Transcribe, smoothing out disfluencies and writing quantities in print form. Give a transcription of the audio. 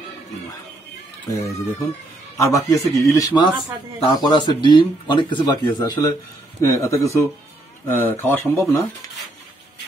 এই যে দেখুন, আর বাকি আছে কি ইলিশ মাছ, তারপরে আছে ডিম, অনেক কিছু বাকি আছে। আসলে এত কিছু খাওয়া সম্ভব না।